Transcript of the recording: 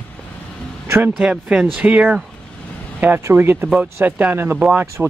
Trim tab fins here. After we get the boat set down in the blocks, we'll